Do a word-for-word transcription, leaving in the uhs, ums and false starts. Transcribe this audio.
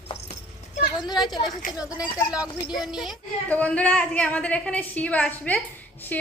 তো বন্ধুরা, চলে এসেছে নতুন একটা ব্লগ ভিডিও নিয়ে। তো বন্ধুরা, আজকে আমাদের এখানে শিব আসবে। শিব।